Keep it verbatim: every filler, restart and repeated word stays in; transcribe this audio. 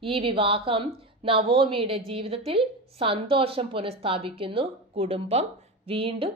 ഈ വിവാഹം നവോമിയുടെ ജീവിതത്തിൽ സന്തോഷം പുനഃസ്ഥാപിക്കുന്നു. കുടുംബം വീണ്ടും.